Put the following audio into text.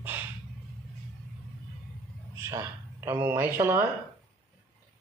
Sao? Cho mùng mấy cho nó.